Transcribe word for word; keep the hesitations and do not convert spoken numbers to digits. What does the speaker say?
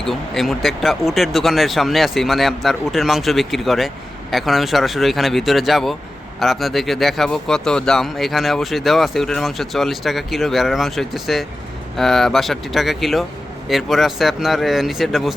এই মুহূর্তে একটা উটের দোকানের সামনে আছি, মানে আপনার উটের মাংস বিক্রি করে। এখন আমি সরাসরি এখানে ভিতরে যাব আর আপনাদেরকে দেখাবো কত দাম। এখানে অবশ্যই দেওয়া আছে উটের মাংস চুয়াল্লিশ টাকা কিলো, ভেড়ার মাংস হইতেছে বাষট্টি টাকা কিলো। এরপরে আছে আপনার নিচেরটা।